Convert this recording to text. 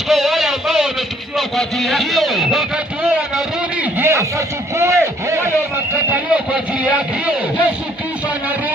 Kwa wale ambao wametupiwa kwa ajili yake, wakati huo anarudi akachukue wale wamekataliwa kwa ajili yake. Yesu Kristo anarudi.